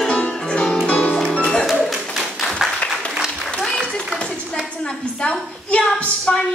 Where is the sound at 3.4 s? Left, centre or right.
Centre.